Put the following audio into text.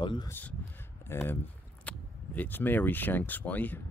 It's Mary Shanks Way.